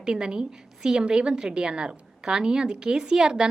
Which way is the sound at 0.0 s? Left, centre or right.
Right.